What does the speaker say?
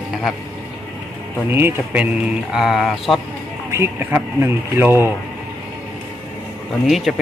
นะครับ ตัวนี้จะเป็น ซอสพริกนะครับ1 กิโล ตัวนี้จะเป็น